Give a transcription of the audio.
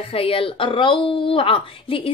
خيال الروعة.